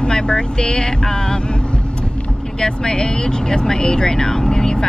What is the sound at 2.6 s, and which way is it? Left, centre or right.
Speech, left.